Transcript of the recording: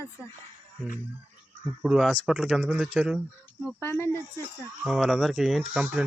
Sir. ఇప్పుడు హాస్పిటల్కి ఎంతమంది వచ్చారు? 30 మంది వచ్చారు సార్. వాళ్ళందరికీ ఏంటి కంప్లైంట్?